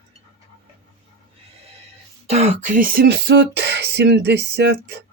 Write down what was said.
Так, 870.